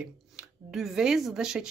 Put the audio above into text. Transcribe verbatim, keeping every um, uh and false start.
Dy vezë dhe sheqer.